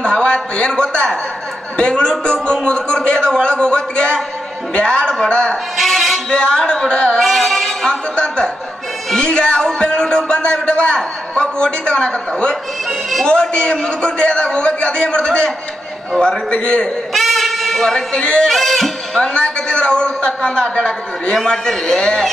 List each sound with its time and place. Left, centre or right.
0.0 s a man's voice: centre
5.8 s music: centre
6.3 s a man's voice: centre
7.2 s music: centre
7.8 s a man's voice: centre
17.1 s a sound: centre
18.1 s a man's voice: centre
18.5 s speech: centre
19.2 s a man's voice: centre